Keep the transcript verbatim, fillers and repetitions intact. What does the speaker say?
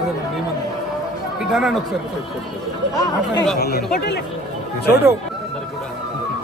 ఇటానండి ఒకసారి చోటు.